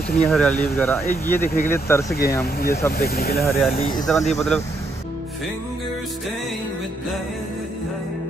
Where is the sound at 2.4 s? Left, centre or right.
Left.